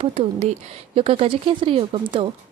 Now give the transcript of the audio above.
ఉంది. ఈ యొక్క గజకేసరి యోగంతో